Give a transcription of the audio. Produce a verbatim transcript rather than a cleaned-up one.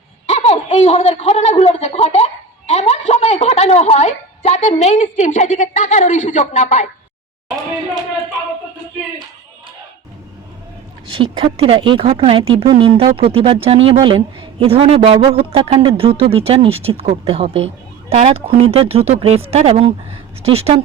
এবং এই ধরনের ঘটনাগুলোর যে ঘটে, এমন সময়ে ঘটানো হয় যাতে মেইন স্ট্রিম সেদিকে তাকানোরই সুযোগ না পায়। শিক্ষার্থীরা এ ঘটনায় তীব্র নিন্দা ও প্রতিবাদ জানিয়ে বলেন, এ ধরনের বর্বর হত্যাকাণ্ডের দ্রুত বিচার নিশ্চিত করতে হবে। তারা খুনিদের দ্রুত গ্রেফতার এবং দৃষ্টান্ত।